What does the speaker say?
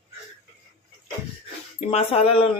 ఈ మసాలాలు.